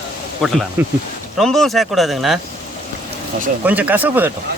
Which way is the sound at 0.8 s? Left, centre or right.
Centre.